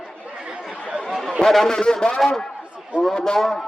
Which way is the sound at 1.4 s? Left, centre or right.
Centre.